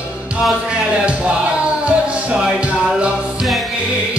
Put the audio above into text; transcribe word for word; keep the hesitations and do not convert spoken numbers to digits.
Az elefánt, hogy sajnállak szegény.